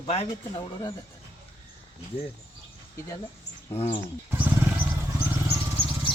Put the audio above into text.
ಬಾವಿ ಇತ್ತು ನಾವು ಹುಡುಗರು ಅದ. ಇದೇ. ಇದೆಲ್ಲ. ಹ್ಞೂ.